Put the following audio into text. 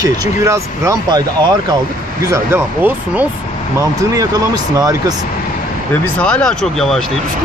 Çünkü biraz rampaydı, ağır kaldık. Güzel, devam. Olsun olsun. Mantığını yakalamışsın, harikasın. Ve biz hala çok yavaş değiliz.